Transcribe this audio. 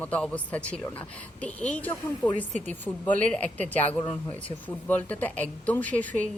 মতো অবস্থা ছিল না। তো এই যখন পরিস্থিতি, ফুটবলের একটা জাগরণ হয়েছে, ফুটবলটা তো একদম শেষ হয়ে।